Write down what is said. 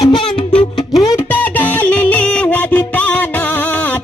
ಬಂದು ಬೂಟಗಾಲಿಲಿ ಒದಿತಾನ.